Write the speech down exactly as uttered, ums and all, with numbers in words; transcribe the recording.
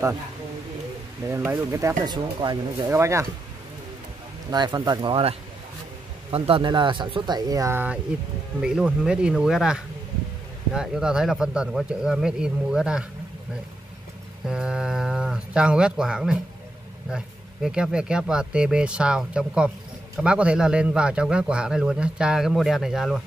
Tần. Để em lấy luôn cái tép này xuống coi cho nó dễ các bác nhá. Đây, phân tần của nó đây. Phân tần này là sản xuất tại uh, Mỹ luôn, made in u ét a. Đấy, chúng ta thấy là phân tần có chữ made in u ét a. Đấy. À, trang web của hãng này. Đây, w w w chấm t b sound chấm com. Các bác có thể là lên vào trang web của hãng này luôn nhé, tra cái model này ra luôn.